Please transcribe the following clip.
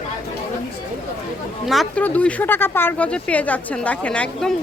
মাত্র 200 টাকা পার গজে পেয়ে যাচ্ছেন। দেখেন একদম।